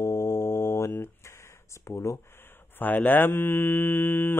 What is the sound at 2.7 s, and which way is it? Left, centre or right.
Speech, left.